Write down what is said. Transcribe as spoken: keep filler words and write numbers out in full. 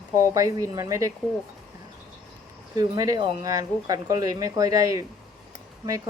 พอไบร์ทวินมันไม่ได้คู่ คือไม่ได้ออกงานคู่กันก็เลยไม่ค่อยได้ ไม่